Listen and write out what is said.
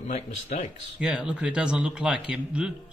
Make mistakes. Yeah, look, it doesn't look like him.